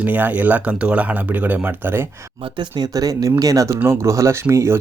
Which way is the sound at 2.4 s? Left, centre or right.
Right.